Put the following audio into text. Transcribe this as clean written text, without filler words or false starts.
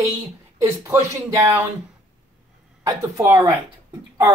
is pushing down at the far right. All